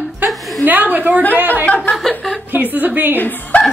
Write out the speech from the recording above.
Now with organic pieces of beans.